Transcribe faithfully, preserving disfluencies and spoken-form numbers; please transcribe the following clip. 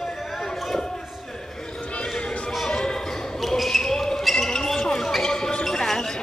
Kurwa, nie trząchaj się, przepraszam.